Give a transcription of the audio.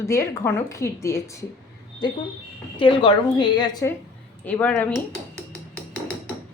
দুধের ঘন ক্ষীর দিয়েছি। দেখুন তেল গরম হয়ে গেছে। এবার আমি